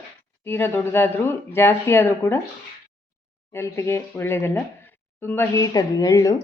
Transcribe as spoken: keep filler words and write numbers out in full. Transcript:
ತೀರಾ ದೊಡ್ಡದಾದರೂ ಜಾಸ್ತಿ ಆದರೂ ಕೂಡ ಹೆಲ್ತ್ಗೆ ಒಳ್ಳೆಯದಲ್ಲ. ತುಂಬ ಹೀಟ್ ಅದು ಎಳ್ಳು.